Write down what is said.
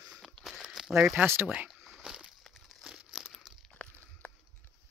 Larry passed away.